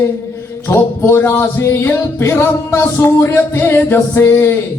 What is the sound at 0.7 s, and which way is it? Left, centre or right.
Music, left.